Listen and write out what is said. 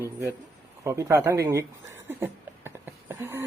เกิดข้อผิดพลาดทางเทคนิค